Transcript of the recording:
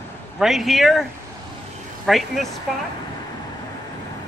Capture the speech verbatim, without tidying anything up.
Right here, right in this spot.